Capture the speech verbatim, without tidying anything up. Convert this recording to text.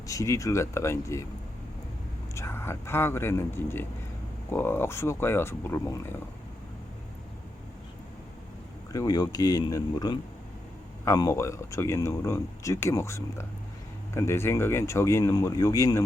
지리를 갖다가 이제 잘 파악을 했는지 이제 꼭 수도가에 와서 물을 먹네요. 그리고 여기에 있는 물은 안 먹어요. 저기 있는 물은 적게 먹습니다. 그러니까 내 생각엔 저기 있는 물, 여기 있는